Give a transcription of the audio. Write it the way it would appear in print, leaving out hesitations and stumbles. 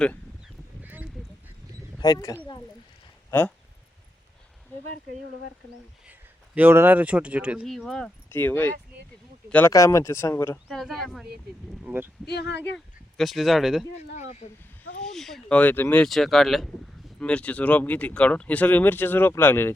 आहेत का? हा. लय बारकं, एवढं बारकं नाही. एवढं नाही रे, छोटे छोटे आहेत. ही व. ते वय. असली येते मोठी. त्याला काय म्हणते सांग बरं. त्याला झाड येते. बरं. ती हा घ्या. कसली झाड आहेत? घ्या लावा आपण. बघा ऊन पडलं. हो, इथं मिरच्या काढल्या. मिरचीचं रोप घेते काढून. हे सगळे मिरचीचं रोप लागलेले.